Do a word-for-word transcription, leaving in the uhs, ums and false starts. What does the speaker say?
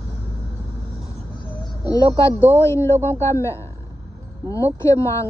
इन लोग का दो इन लोगों का मुख्य मांग।